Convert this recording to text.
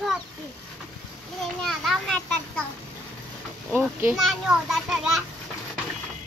Okay.